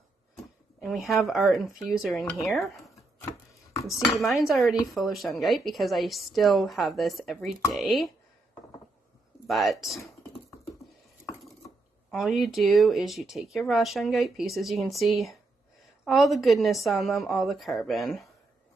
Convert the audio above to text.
And we have our infuser in here. You can see mine's already full of shungite because I still have this every day. But all you do is you take your raw shungite pieces. You can see all the goodness on them, all the carbon.